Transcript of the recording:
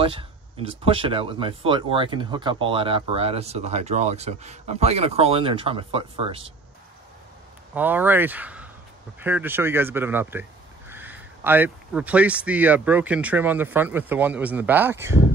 And just push it out with my foot, or I can hook up all that apparatus to the hydraulics. So I'm probably gonna crawl in there and try my foot first. All right, prepared to show you guys a bit of an update. I replaced the broken trim on the front with the one that was in the back.